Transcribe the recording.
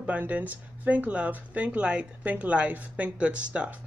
Abundance, think love, think light, think life, think good stuff.